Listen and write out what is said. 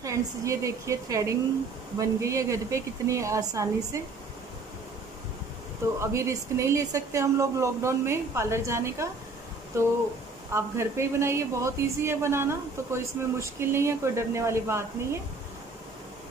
Friends, ये देखिए threading बन गई है घर पे कितनी आसानी से। तो अभी रिस्क नहीं ले सकते हम लोग लॉकडाउन में पार्लर जाने का, तो आप घर पे ही बनाइए, बहुत इजी है बनाना, तो कोई इसमें मुश्किल नहीं है, कोई डरने वाली बात नहीं है।